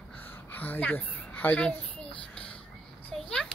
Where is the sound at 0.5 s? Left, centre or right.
Left.